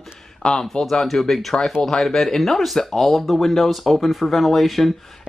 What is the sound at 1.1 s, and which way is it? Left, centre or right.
Speech, centre.